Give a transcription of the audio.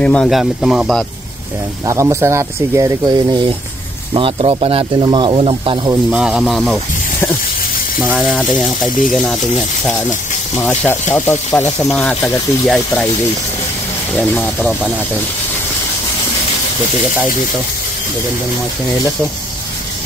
Yung mga gamit ng mga bat. Ayan. Nakamusta natin si Jericho, yun eh, mga tropa natin ng mga unang panahon, mga kamamaw. Mga ano natin yan, kaibigan natin yan sa ano, mga shoutouts pala sa mga taga TGI Fridays. Yan, mga tropa natin. Titika tayo dito. Gaganda ng mga tsinelas, oh.